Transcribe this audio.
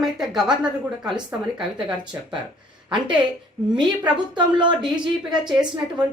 అయితే గవర్నర్ని కూడా కలుస్తామని కవిత గారు చెప్పారు. అంటే మీ ప్రభుత్వంలో డీజీపీగా చేసినటువంటి